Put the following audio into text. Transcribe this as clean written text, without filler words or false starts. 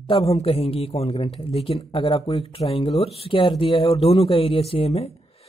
तब हम कहेंगे ये कॉन्ग्रुएंट है। लेकिन अगर आपको एक ट्रायंगल और स्क्वायर दिया है और दोनों का एरिया सेम है,